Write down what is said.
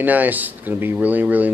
Nice. It's going to be really, really